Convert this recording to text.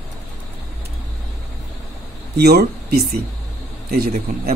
Your PC, এই যে দেখুন।